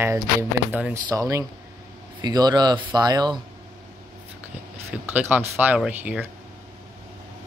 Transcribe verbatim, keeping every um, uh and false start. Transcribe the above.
They've been done installing. If you go to file, if you click on file right here,